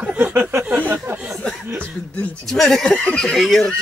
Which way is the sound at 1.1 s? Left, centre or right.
Right.